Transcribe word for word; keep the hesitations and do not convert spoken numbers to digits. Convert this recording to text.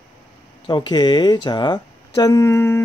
자, 오케이. 자, 짠!